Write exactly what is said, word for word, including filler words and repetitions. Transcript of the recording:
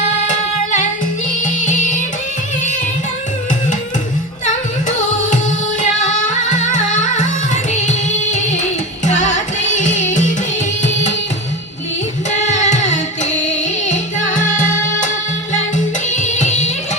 കളഞ്ഞിടേണം തമ്പുരാനേ. കാത്തൈതൈ വിഘ്നത്തെ.